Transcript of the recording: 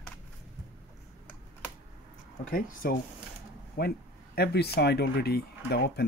Okay, so when every side already the open.